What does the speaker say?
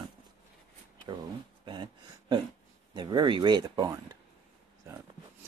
Terrible, bad. But they're very rare to find. So.